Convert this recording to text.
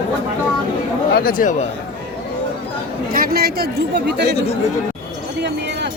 কার কাছে আবার? থাক না, এই তো ঢুকবো ভিতরে, ওদিকে মেয়েরা।